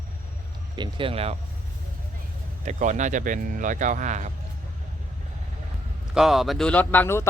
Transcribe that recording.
เปลี่ยนเครื่องแล้ว แต่ก่อนน่าจะเป็น 195 ครับ ก็มาดูรถบางนุ